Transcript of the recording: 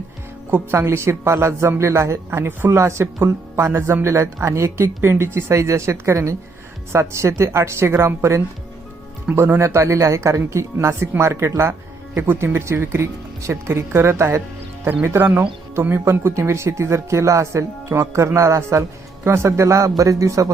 खूप चांगली शिरपाला जमलेला आहे आणि फुल असे फुल पानं जमलेले आहेत आणि एक एक पेंडीची साईज या शेतकऱ्यांनी 700 ते 800 ग्रामपर्यंत बनवण्यात आलेले आहे, कारण की नाशिक मार्केटला हे कोथिंबीरची विक्री शेतकरी करत आहेत. तर मित्रांनो, तुम्ही पण कोथिंबीर शेती जर केला असेल किंवा करणार असाल किंवा सध्याला बरेच दिवसापासून.